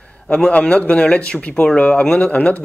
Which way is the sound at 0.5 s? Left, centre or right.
Left.